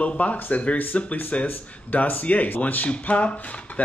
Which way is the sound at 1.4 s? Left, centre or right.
Left.